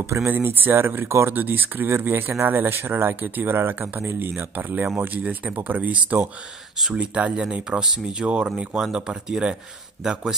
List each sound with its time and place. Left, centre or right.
0.0 s speech: right
1.3 s speech: right
3.5 s speech: right; by 9.6 s centre